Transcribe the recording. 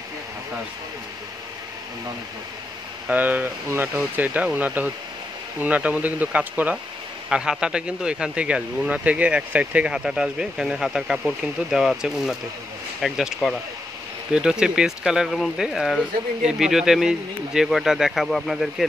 আর ওড়নাটা হচ্ছে এটা, ওড়নাটার মধ্যে কিন্তু কাজ করা, আর হাতাটা কিন্তু এখান থেকে আসবে, ওড়না থেকে এক সাইড থেকে হাতাটা আসবে। এখানে হাতার কাপড় কিন্তু দেওয়া আছে ওড়নাতে অ্যাডজাস্ট করা। তো এটা হচ্ছে পেস্ট কালারের মধ্যে। আর এই ভিডিওতে আমি যে কয়টা দেখাবো আপনাদেরকে।